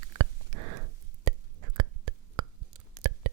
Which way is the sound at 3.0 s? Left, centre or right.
Right.